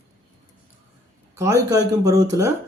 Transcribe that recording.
காய் காய்க்கும் பருவத்தில்.